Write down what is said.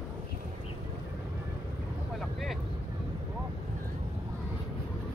Oh, malaki. Oh.